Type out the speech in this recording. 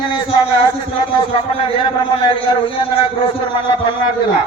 స్వామి ఆశీస్సులతో సంపన్న వీరబ్రహ్మనాయుడు గారు, ఉయ్యందర, క్రోసూరు మండలం, పల్నాడు జిల్లా.